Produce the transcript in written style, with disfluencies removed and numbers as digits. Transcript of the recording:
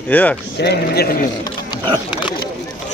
ياك. كاين مليح اليوم.